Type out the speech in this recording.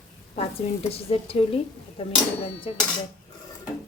5 मिनटं शिजत ठेवली. आता मी तेलांच्या डब्यात.